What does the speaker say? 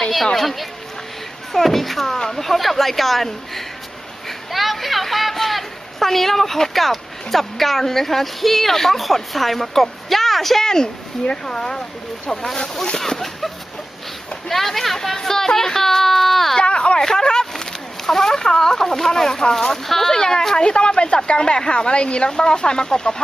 สอง สวัสดีค่ะ มาพบกับรายการ ดาวไปหาฟางก่อน ตอนนี้เรามาพบกับจับกังนะคะ ที่เราต้องขนทรายมากบหญ้าเช่น นี้นะคะ เราไปดูชมหน้านะคะอุ๊ย ดาวไปหาฟาง สวัสดีค่ะ ยังเอาใหม่ค่ะครับ ขอโทษนะคะ ขอสัมภาษณ์หน่อยนะคะ รู้สึกยังไงคะที่ต้องมาเป็นจับกังแบกหามอะไรอย่างนี้แล้วต้องเอาทรายมากบกับ